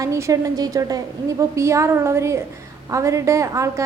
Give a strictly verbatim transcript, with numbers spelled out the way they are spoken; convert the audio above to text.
അനീഷേട്ടനും ജയിച്ചോട്ടെ. ഇനിയിപ്പോൾ P R ഉള്ളവർ അവരുടെ ആൾക്കാർ.